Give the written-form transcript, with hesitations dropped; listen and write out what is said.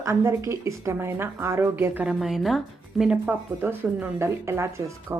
అందరికీ ఇష్టమైన ఆరోగ్యకరమైన మినపప్పుతో సున్నుండలు ఎలా చేసుకోవాలి?